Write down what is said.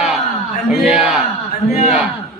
အမျှ အမျှ။